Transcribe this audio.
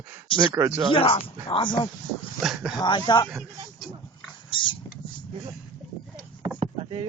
Не качаєшся. Я разом. Гайда. А ти.